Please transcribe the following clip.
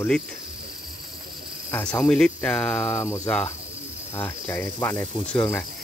Lít, 60 lít một giờ. Chảy các bạn này, phun sương này.